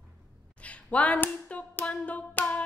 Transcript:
Juanito cuando.